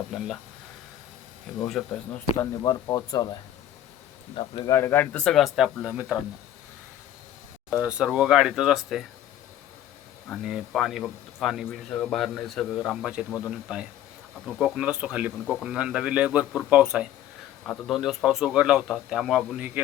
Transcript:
आपल्याला. हे बघू शकता, नुसता निबार पाऊस चालू आहे. आपली गाडीतच सगळं असते आपलं मित्रांनो, तर सर्व गाडीतच असते. आणि पाणी फक्त पाणी बिणी सगळं बाहेर नाही, सगळं ग्रामपंचायतमधून येत आहे. आपण कोकणात असतो खाली, पण कोकणात धंदा बी लय भरपूर पाऊस आहे. आता 2 दिवस पाऊस उघडला होता, त्यामुळे आपण हे केलं.